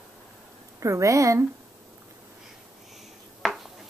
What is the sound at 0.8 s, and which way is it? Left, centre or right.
Speech, right.